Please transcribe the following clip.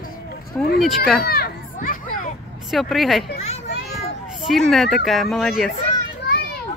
Умничка. Все, прыгай. Сильная такая, молодец.